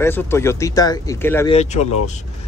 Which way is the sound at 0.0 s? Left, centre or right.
Centre.